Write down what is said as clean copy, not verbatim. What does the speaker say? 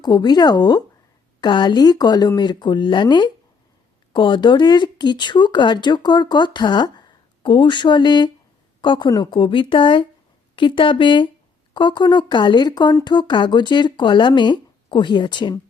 কবিরাও কালি কলমের কল্যাণে কদরের কিছু কার্যকর কথা কৌশলে কখনো কবিতায়, কিতাবে, কখনো কালের কণ্ঠ কাগজের কলামে কহিয়াছেন।